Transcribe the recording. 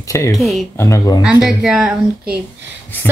Cave. Cave. Underground. Underground cave.